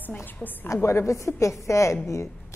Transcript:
Possível. Agora, você percebe